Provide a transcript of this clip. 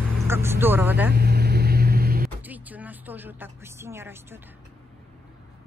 Как здорово, да? Вот видите, у нас тоже вот так по стене растет.